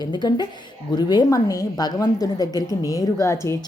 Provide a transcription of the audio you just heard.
ఎందుకంటే గురువే మన్ని భగవంతుని దగ్గరికి నేరుగా చేర్చి.